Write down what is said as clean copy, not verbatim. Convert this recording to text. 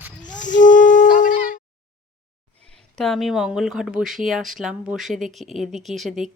তো আমি মঙ্গলঘট বসিয়ে আসলাম, বসে দেখি এদিকে এসে।